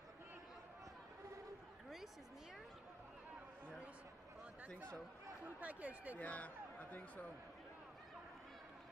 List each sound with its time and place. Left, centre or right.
5.6 s speech: right
6.1 s speech: left